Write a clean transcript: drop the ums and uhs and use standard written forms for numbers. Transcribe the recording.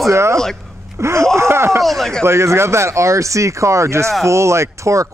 Yeah. Like, whoa! Like it's got that RC car, just full like torque.